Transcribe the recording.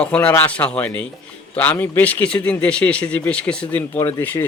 তখন আর আসা হয়নি। তো আমি বেশ কিছুদিন দেশে এসেছি, বেশ কিছুদিন পরে দেশে।